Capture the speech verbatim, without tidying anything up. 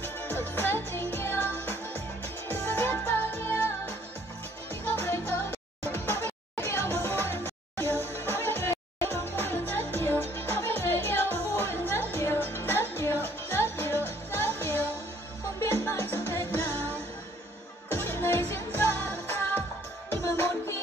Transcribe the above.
Thật sẽ tình yêu tôi biết bao nhiêu khi có người thấu. Không biết yêu mà vui hơn nhiều, không biết người yêu mà vui hơn rất nhiều, không biết người yêu mà vui hơn rất nhiều, rất nhiều, rất nhiều, rất nhiều. Không biết mai chẳng thế nào, câu chuyện này diễn ra làm sao, nhưng mà một khi.